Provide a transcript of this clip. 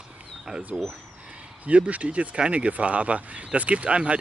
Also hier besteht jetzt keine Gefahr, aber das gibt einem halt